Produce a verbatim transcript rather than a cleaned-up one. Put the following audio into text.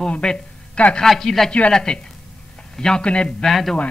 Pauvre bête, qu'a craqué de la queue à la tête. Il en connaît ben doin.